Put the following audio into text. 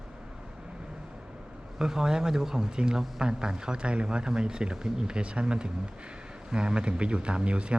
เออพอได้มาดูของจริงแล้วป่านเข้าใจเลยว่าทำไมศิลปิน Impression มันถึง งานมันถึงไปอยู่ตาม museum.